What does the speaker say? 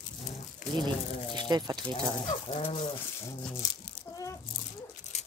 Lilli, die Stellvertreterin.